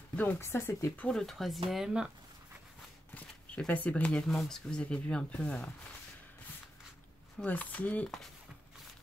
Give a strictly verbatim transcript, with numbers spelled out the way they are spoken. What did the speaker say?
Donc ça, c'était pour le troisième. Je vais passer brièvement parce que vous avez vu un peu. Euh... Voici.